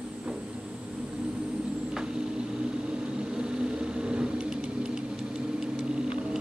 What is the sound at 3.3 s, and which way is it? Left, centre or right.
Vehicle, centre.